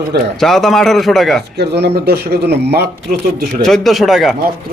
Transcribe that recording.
টাকা। চা দাম 1800 টাকা। আজকের জন্য আপনার দর্শকের জন্য মাত্র 1400 টাকা। 1400 টাকা। মাত্র।